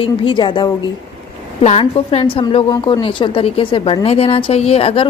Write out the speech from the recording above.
भी ज़्यादा होगी। प्लांट को फ्रेंड्स हम लोगों को नेचुरल तरीके से बढ़ने देना चाहिए। अगर